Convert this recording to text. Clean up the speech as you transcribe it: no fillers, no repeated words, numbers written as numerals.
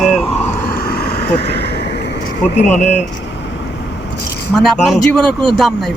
ক্ষতি, ক্ষতি মানে মানে আপনার জীবনের কোনো দাম নাই।